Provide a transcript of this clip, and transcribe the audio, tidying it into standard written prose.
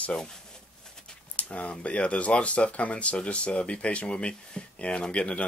So, but yeah, there's a lot of stuff coming, so just be patient with me, and I'm getting it done.